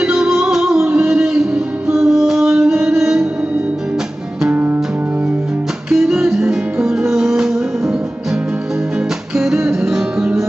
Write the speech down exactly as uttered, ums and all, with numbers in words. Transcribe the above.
No volveré, no volveré a querer recordar, querer recordar.